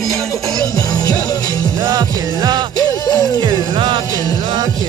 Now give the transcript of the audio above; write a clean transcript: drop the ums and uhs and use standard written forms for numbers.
킬러 킬러 킬러 킬러.